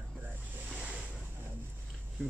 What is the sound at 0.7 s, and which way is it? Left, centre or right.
Ocean, right.